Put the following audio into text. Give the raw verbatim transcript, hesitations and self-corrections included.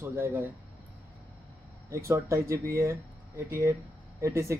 हो जाएगा। एक सौ अट्ठाईस जी बी है, eighty eight eighty six.